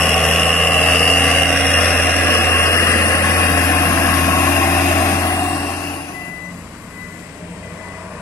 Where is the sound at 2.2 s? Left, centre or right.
Left.